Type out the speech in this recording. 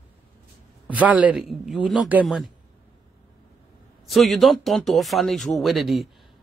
Valerie, you will not get money. So you don't turn to orphanage home where they.